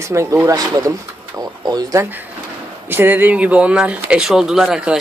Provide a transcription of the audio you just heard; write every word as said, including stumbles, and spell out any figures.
Kesmekle uğraşmadım. O, o yüzden. İşte dediğim gibi onlar eş oldular arkadaşlar.